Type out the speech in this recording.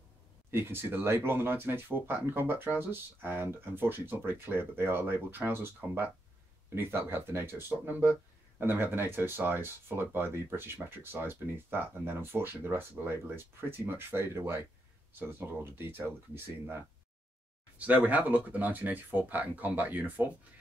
Here you can see the label on the 1984 pattern combat trousers, and unfortunately it's not very clear, but they are labelled Trousers Combat. Beneath that we have the NATO stock number, and then we have the NATO size followed by the British metric size beneath that, and then unfortunately the rest of the label is pretty much faded away, so there's not a lot of detail that can be seen there. So there we have a look at the 1984 pattern combat uniform.